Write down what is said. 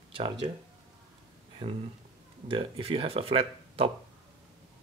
charger. And if you have a flat top.